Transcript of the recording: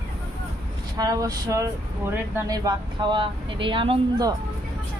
সারা বছর ভোরের ধানের ভাত খাওয়া, এটাই আনন্দ।